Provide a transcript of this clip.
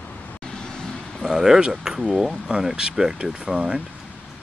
Well, there's a cool, unexpected find.